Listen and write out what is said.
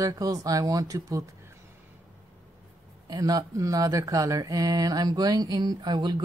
Circles, I want to put another color, and I'm going in, I will